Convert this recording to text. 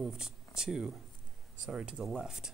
Moved 2, sorry, to the left.